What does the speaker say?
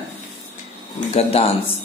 गद्यांश।